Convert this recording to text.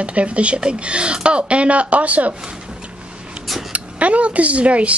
Have to pay for the shipping. Oh, and also, I don't know if this is very